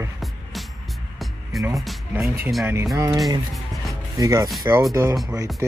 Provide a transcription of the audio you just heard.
You know, $19.99. You got Zelda right there.